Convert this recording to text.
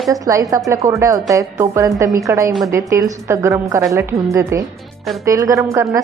Slice आपल्या कोरड्या होत आहेत तोपर्यंत मी कढाईमध्ये तेलसुद्धा गरम करायला ठेवून देते. तर तेल गरम करण्यास.